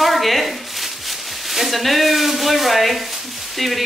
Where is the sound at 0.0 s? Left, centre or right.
Centre.